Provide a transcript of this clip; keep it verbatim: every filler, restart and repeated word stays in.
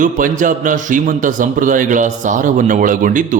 ಇದು ಪಂಜಾಬ್ನ ಶ್ರೀಮಂತ ಸಂಪ್ರದಾಯಗಳ ಸಾರವನ್ನು ಒಳಗೊಂಡಿದ್ದು.